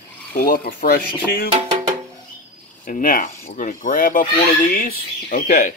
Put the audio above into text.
Pull up a fresh tube. And now we're going to grab up one of these. Okay.